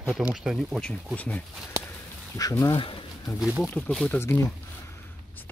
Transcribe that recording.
Потому что они очень вкусные. Тишина. Грибок тут какой-то сгнил.